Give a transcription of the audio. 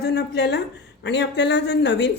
अजून आपल्याला आणि आपल्याला अजून नवीन.